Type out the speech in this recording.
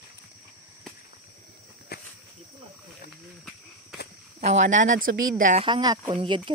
Aw, ananad subida, hangakon gyud.